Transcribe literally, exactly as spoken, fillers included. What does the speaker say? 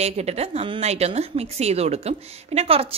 ഇട്ടിട്ട് നന്നായിട്ടൊന്ന് മിക്സ് ചെയ്ത് കൊടുക്കും. പിന്നെ കുറച്ച്.